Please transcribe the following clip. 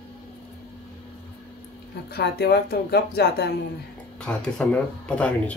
खाते वक्त तो गप जाता है मुंह में। खाते समय पता भी नहीं।